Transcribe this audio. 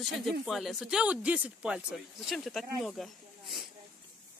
Зачем тебе палец? У тебя вот 10 пальцев. Зачем тебе так много?